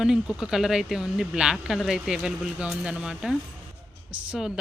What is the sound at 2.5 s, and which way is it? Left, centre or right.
Speech, right.